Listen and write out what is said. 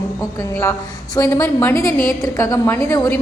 ஓகேங்களா? ஸோ இந்த மாதிரி மனித நேயத்திற்காக மனித உரிமை.